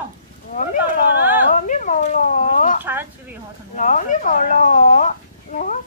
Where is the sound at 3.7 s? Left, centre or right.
Left.